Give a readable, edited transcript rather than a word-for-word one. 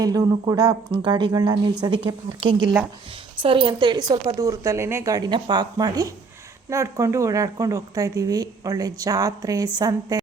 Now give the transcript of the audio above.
ಎಲ್ಲೂ ಕೂಡ ಗಾಡಿಗಳನ್ನ ನಿಲ್ಸೋದಕ್ಕೆ ಪಾರ್ಕಿಂಗ್ ಇಲ್ಲ. ಸರಿ ಅಂತೇಳಿ ಸ್ವಲ್ಪ ದೂರದಲ್ಲೇ ಗಾಡಿನ ಪಾರ್ಕ್ ಮಾಡಿ ನಡ್ಕೊಂಡು ಓಡಾಡ್ಕೊಂಡು ಹೋಗ್ತಾ ಇದ್ದೀವಿ. ಒಳ್ಳೆ ಜಾತ್ರೆ, ಸಂತೆ.